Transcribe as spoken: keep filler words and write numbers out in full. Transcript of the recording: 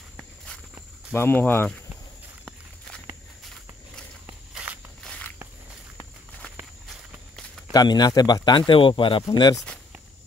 Vamos a... Caminaste bastante vos para poner.